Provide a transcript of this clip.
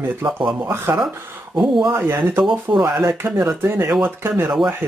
إطلاقها مؤخرا هو يعني توفره على كاميرتين عوض كاميرا واحدة.